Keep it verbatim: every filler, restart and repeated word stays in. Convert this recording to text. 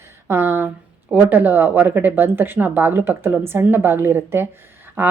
Hotel ಹೊರಗಡೆ ಬಂದ ತಕ್ಷಣ ಬಾಗಿಲು ಪಕ್ಕದಲ್ಲಿ ಒಂದು ಸಣ್ಣ ಬಾಗಿಲಿರುತ್ತೆ. ಆ.